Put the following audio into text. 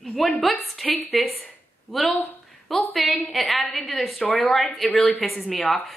When books take this little thing and add it into their storylines, it really pisses me off.